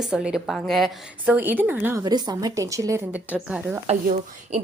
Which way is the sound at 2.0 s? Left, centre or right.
Right.